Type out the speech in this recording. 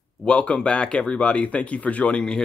Welcome back, everybody. Thank you for joining me here.